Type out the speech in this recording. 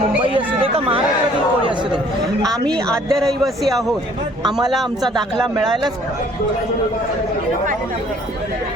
मुंबई असू दे का महाराष्ट्रातील कोणी असू दे, आम्ही आद्य रहिवासी आहोत. आम्हाला आमचा दाखला मिळायलाच.